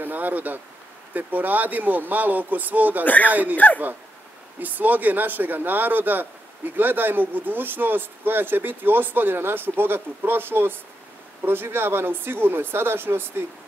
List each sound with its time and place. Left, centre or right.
0.0 s speech: right
3.5 s speech: left
4.6 s speech: right